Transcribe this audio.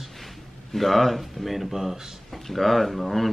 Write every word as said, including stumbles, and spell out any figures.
God. The man above. God, the only.